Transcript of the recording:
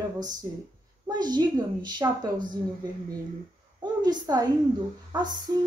Você. Mas diga-me, Chapeuzinho Vermelho, onde está indo assim?